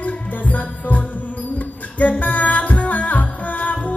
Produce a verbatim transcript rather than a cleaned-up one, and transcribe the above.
จะสับสน จะตามล่าหา